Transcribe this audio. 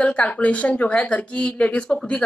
Calculation जो है घर की लेडीज को खुद ही।